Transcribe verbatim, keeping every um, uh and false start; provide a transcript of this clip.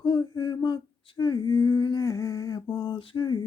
Kuymak söyle, bal söyle.